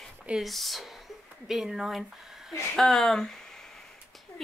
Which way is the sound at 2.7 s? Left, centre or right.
Centre.